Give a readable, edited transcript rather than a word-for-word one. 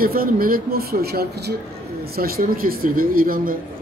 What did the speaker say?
Efendim Melek Mosso şarkıcı saçlarını kestirdi. İranlı.